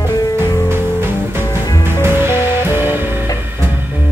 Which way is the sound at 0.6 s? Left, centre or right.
Right.